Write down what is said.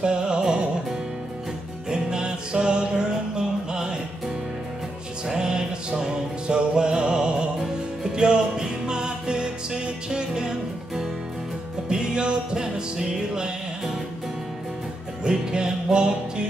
Spell. In that southern moonlight, she sang a song so well. If you'll be my Dixie chicken, I'll be your Tennessee lamb, and we can walk to